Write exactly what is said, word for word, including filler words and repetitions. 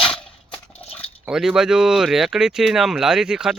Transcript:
ઓલી બાજુ રેકડીથી ને આમ લારીથી ખાતર.